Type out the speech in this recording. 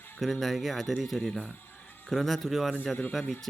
그는 나에게 아들이 되리라. 그러나 두려워하는 자들과 믿지